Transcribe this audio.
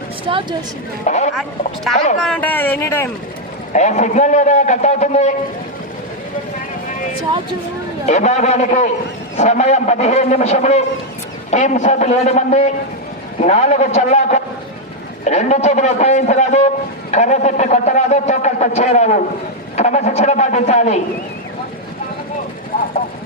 Start చేసిందా? Start లో ఉంటాయి అది any time. Signal లేదా కట్ అవుతుంది. ఛార్జ్. విభాగానికి సమయం 15 నిమిషములు. టీం సభ్యులు 7 మంది, 4 చల్లాకు, 2 చేతులు ఉపయోగించరాదు, కర్ర తిప్పి కొట్టరాదు, తోకలు టచ్ చేయరాదు. క్రమశిక్షణ పాటించాలి.